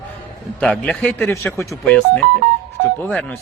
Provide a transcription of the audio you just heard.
Так, для хейтерів ще хочу пояснити, що повернусь.